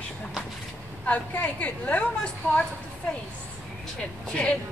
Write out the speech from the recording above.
Okay, good. Lowermost part of the face. Chin. Chin.